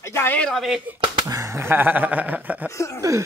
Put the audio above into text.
Ya era, ve.